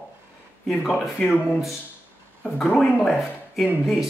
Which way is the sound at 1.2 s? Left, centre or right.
Left.